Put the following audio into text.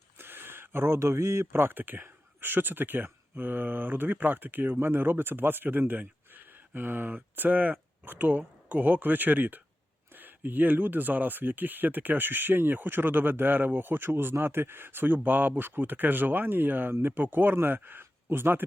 Родові практики. Що це таке? Родові практики в мене робляться 21 день. Це хто кого кличе рід. Є люди зараз, в яких є таке ощущення: хочу родове дерево, хочу узнати свою бабушку, таке желання непокорне узнати.